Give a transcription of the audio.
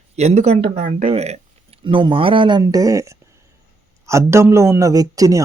ఎందుకంటున్నా అంటే, నువ్వు మారాలంటే అద్దంలో ఉన్న వ్యక్తిని.